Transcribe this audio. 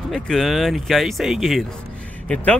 Mecânica. É isso aí, guerreiros. Então,